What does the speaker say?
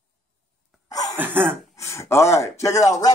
All right, check it out.